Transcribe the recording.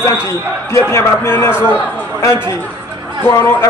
Antwi piapia baako mmienu so Antwi bɔɔl no.